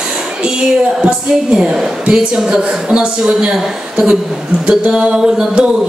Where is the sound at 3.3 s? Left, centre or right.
Right.